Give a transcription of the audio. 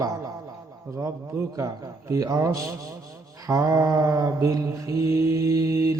রব্বুকা বিআসহাবিল ফিল।